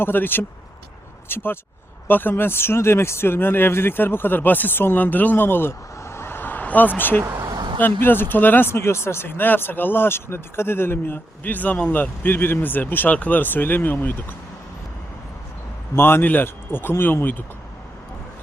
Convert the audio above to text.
O kadar içim parça. Bakın ben şunu demek istiyorum. Yani evlilikler bu kadar basit sonlandırılmamalı. Az bir şey. Yani birazcık tolerans mı göstersek, ne yapsak Allah aşkına dikkat edelim ya. Bir zamanlar birbirimize bu şarkıları söylemiyor muyduk? Maniler okumuyor muyduk?